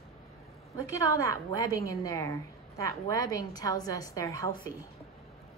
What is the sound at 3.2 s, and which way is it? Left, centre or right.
Speech, right.